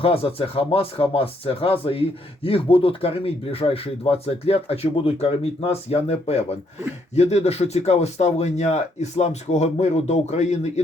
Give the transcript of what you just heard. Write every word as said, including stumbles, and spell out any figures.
Газа — це Хамас, Хамас — це Газа, і їх будуть кормити ближайшие двадцять лет, а чи будуть кормити нас, я не певен. Єдине, що цікаве, ставлення ісламського миру до України і.